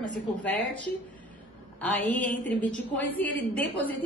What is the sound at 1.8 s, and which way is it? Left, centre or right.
A woman's voice, centre.